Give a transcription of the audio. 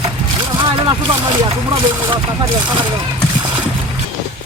না, এটা না, সুতা মারিয়া, তোমরা তাড়াতাড়ি দাও, তাড়াতাড়ি দাও।